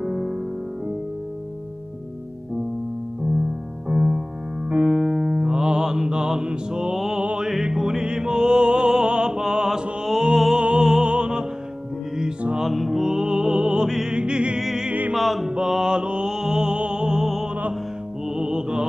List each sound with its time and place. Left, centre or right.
0.0 s music: centre
3.9 s music: centre
12.5 s music: centre
14.6 s music: centre
14.9 s music: right
15.1 s music: centre
15.5 s music: centre